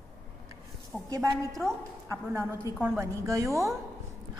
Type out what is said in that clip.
Okay બાળ મિત્રો, આપણું નાનું ત્રિકોણ બની ગયું.